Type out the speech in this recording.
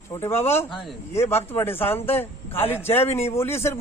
छोटे बाबा, हाँ जी। ये भक्त बड़े शांत है, खाली जय भी नहीं बोली, सिर्फ।